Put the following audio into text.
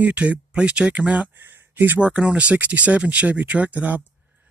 YouTube. Please check him out. He's working on a 67 Chevy truck that I